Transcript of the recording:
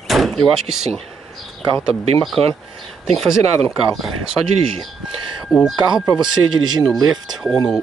Eu acho que sim. O carro tá bem bacana. Não tem que fazer nada no carro, cara. É só dirigir. O carro para você dirigir no Lyft ou no